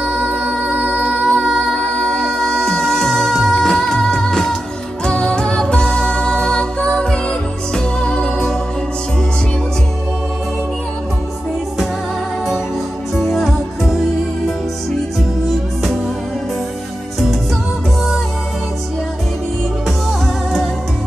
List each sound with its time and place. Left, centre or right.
0.0 s music: right
1.2 s music: centre
13.1 s music: centre